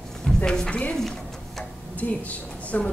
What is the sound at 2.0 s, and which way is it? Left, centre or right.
Speech, left.